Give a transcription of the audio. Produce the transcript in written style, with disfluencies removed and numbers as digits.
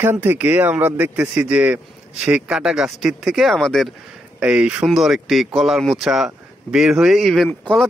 এখান থেকে আমরা দেখতেছি যে সেই কাটা গাছটির থেকে আমাদের এই সুন্দর একটি কলার মোচা বের হয়ে ইভেন কলা।